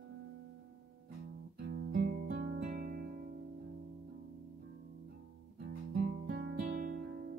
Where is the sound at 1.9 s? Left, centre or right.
Right.